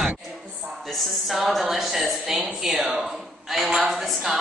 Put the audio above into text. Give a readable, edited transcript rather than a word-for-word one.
This is so delicious, thank you. I love this coffee.